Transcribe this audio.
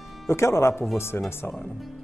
Eu quero orar por você nessa hora.